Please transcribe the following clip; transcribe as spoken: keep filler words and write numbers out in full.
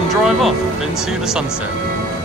And drive off into the sunset.